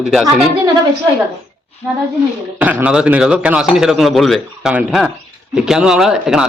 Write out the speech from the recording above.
দিতে আসেনি। 7-8 দিন এটা বেশি হয়ে গেল, 9-10 দিন হয়ে গেল। 9-10 দিন হয়ে গেল, কেন আসেনি সেটা তোমরা বলবে কমেন্ট। হ্যাঁ, কেন আমরা এখানে।